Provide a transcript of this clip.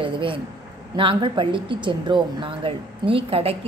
எழுதுவேன். நாங்கள் பள்ளிக்கு சென்றோம். நாங்கள். நீ கடைக்கு.